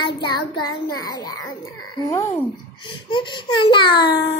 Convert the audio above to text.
No.